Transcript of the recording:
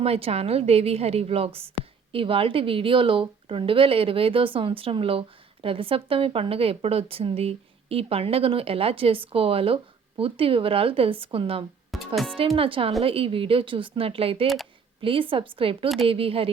My channel Devi Hari vlogs. ఇవాల్టి వీడియోలో 2025 సంవత్సరంలో రథసప్తమి పండుగ ఎప్పుడొచ్చింది, ఈ పండుగను ఎలా చేసుకోవాలో పూర్తి వివరాలు తెలుసుకుందాం. ఫస్ట్ టైం నా ఛానల్లో ఈ వీడియో చూస్తున్నట్లయితే please subscribe to Devi Hari.